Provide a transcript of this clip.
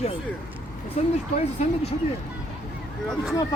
Sen de düş dayısı, sen de düş hadi. Hadi Çınar.